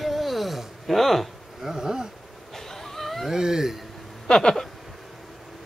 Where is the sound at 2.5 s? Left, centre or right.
Centre.